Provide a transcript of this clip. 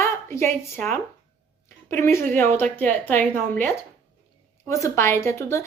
Яйця. Перемішуєте отак, так як на омлет. Висипаєте туди.